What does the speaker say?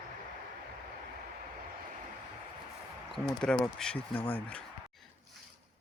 Кому треба, пишіть на Viber.